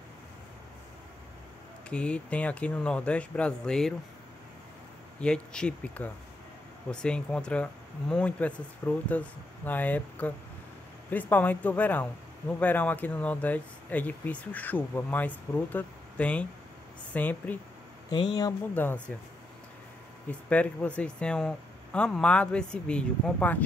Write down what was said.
Que tem aqui no Nordeste brasileiro e é típica. Você encontra muito essas frutas na época, principalmente do verão. No verão aqui no Nordeste é difícil chuva, mas fruta tem sempre em abundância. Espero que vocês tenham amado esse vídeo. Compartilhe.